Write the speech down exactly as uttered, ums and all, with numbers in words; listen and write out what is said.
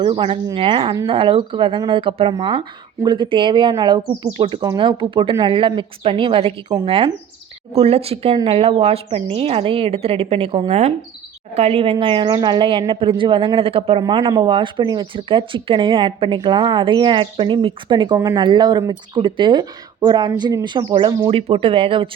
வணங்குங்க. அந்த அளவுக்கு வதங்கினதுக்கப்புறமா உங்களுக்கு தேவையான அளவுக்கு உப்பு போட்டுக்கோங்க. உப்பு போட்டு நல்லா மிக்ஸ் பண்ணி வதக்கிக்கோங்க. அதுக்குள்ளே சிக்கன் நல்லா வாஷ் பண்ணி அதையும் எடுத்து ரெடி பண்ணிக்கோங்க. தக்காளி வெங்காயம்லாம் நல்லா எண்ணெய் பிரிஞ்சு வதங்கினதுக்கப்புறமா நம்ம வாஷ் பண்ணி வச்சுருக்க சிக்கனையும் ஆட் பண்ணிக்கலாம். அதையும் ஆட் பண்ணி மிக்ஸ் பண்ணிக்கோங்க. நல்லா ஒரு மிக்ஸ் கொடுத்து ஒரு அஞ்சு நிமிஷம் போல் மூடி போட்டு வேக வச்சு.